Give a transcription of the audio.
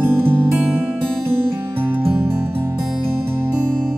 (no speech)